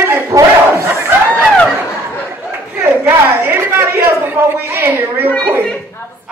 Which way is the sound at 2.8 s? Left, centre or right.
Right.